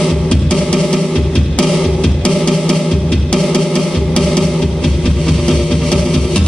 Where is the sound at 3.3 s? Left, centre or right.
Left.